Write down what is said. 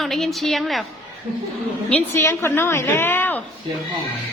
องได้ยินเสียงแล้ว ยินเสียงคนน้อยแล้ว เสียงฮ้อง